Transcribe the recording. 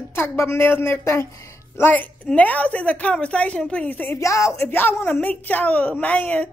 Talk about my nails and everything. Like, nails is a conversation piece. If y'all want to meet y'all man,